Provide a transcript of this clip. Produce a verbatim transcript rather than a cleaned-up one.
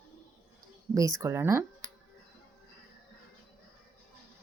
ಬೇಯಿಸ್ಕೊಳ್ಳೋಣ.